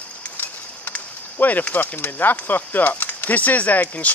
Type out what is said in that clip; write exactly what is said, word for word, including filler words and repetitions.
Wait a fucking minute, I fucked up. This is Ag Construction.